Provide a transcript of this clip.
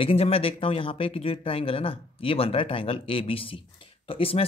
लेकिन जब मैं देखता हूँ यहाँ पे कि जो ट्राइंगल है ना, ये बन रहा है ट्राइंगल ABC, तो इसमें।